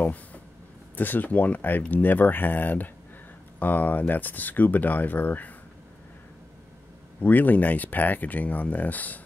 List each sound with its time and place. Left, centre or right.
0.0 s a sound: left
0.9 s speech: left
7.2 s speech: left